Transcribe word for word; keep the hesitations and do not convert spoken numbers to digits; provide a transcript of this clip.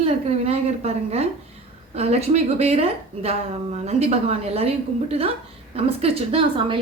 இருக்கிற விநாயகர் பாருங்க, லக்ஷ்மி குபேரர், இந்த நந்தி பகவான் எல்லாரையும் கும்பிட்டு தான் நமஸ்கரிச்சுட்டு தான் சமையல்.